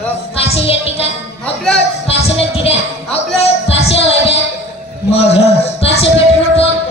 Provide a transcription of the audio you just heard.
500 Ertiga. आपल्याच. 500 लक्झऱ्या. आपल्याच. 500 हवाई. माझ्याच. 500 petrol pump.